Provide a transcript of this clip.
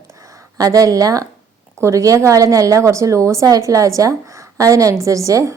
അതല്ല കുറുകിയ കാളനല്ല, കുറച്ച് ലൂസായിട്ടുള്ള വെച്ചാൽ അതിനനുസരിച്ച്.